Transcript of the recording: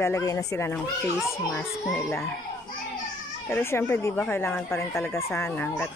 Lalagay na sila ng face mask nila. Pero syempre, di ba kailangan pa rin talaga sana hanggat